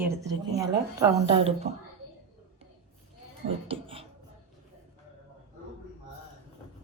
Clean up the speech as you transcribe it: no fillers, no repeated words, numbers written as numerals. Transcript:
எடுத்துருக்கு. நல்லா ரவுண்டாக எடுப்போம் வெட்டி.